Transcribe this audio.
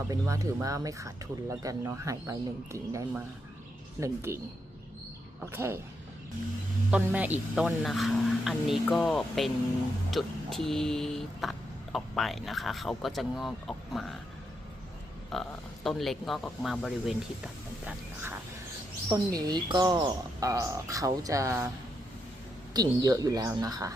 เอาเป็นว่าถือว่าไม่ขาดทุนแล้วกันเนาะหายไปหนึ่งกิ่งได้มา หนึ่งกิ่ง โอเค ต้นแม่อีกต้นนะคะ อันนี้ก็เป็นจุดที่ตัดออกไปนะคะ เขาก็จะงอกออกมา ต้นเล็กงอกออกมาบริเวณที่ตัดเหมือนกันนะคะ ต้นนี้ก็ เขาจะ กิ่งเยอะอยู่แล้วนะคะ